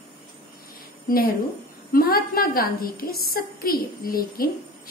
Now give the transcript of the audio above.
नेहरू महात्मा गांधी के सक्रिय लेकिन